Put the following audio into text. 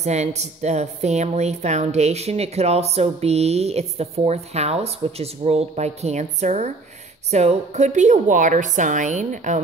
The family foundation. It could also be, it's the fourth house, which is ruled by Cancer. So could be a water sign.